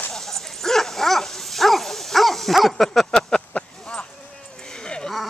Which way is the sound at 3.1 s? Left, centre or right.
Centre.